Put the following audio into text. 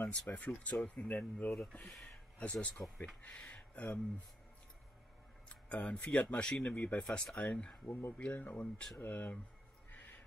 Man es bei Flugzeugen nennen würde, also das Cockpit. Ein Fiat-Maschine wie bei fast allen Wohnmobilen und